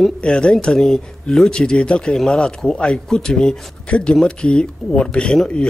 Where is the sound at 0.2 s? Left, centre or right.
Centre.